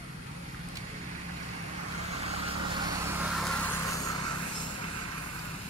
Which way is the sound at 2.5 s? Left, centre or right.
Centre.